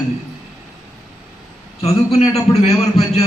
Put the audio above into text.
చదువుకునేటప్పుడు వేమన పద్యాలు.